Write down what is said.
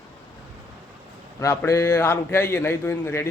અને આપણે હાલ ઉઠ્યા આવીએ, નહીં તો રેડી.